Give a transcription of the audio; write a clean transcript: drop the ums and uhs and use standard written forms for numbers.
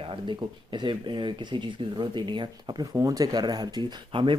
यार देखो ऐसे किसी चीज़ की ज़रूरत ही नहीं है, अपने फ़ोन से कर रहा है हर चीज़। हमें।